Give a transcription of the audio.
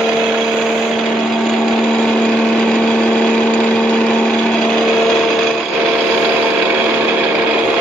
(no speech)